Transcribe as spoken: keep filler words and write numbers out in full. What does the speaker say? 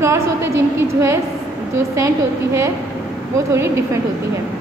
Flowers होते हैं जिनकी जो है जो सेंट होती है वो थोड़ी डिफरेंट होती है।